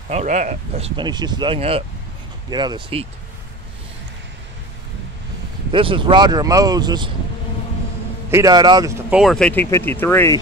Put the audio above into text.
All right, let's finish this thing up. Get out of this heat. This is Roger Moses. He died August the 4th, 1853.